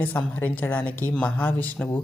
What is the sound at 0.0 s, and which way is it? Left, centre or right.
Speech, left.